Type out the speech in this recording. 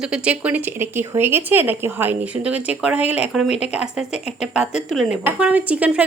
Check করে নিচ্ছি এটা কি হয়ে গেছে নাকি হয়নি। সুন্দর করে চেক করা হয়ে গেলে এখন আমি এটাকে আস্তে আস্তে একটা পাত্রে তুলে নেব। এখন আমি চিকেন ফ্রাই।